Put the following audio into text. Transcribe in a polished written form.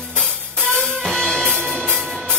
(no speech)